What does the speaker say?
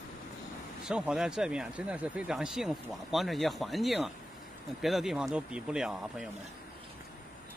生活在这边真的是非常幸福啊！光这些环境啊，别的地方都比不了啊，朋友们。